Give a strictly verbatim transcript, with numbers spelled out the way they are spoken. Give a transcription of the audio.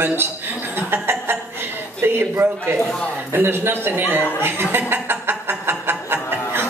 See, you broke it, and there's nothing in it.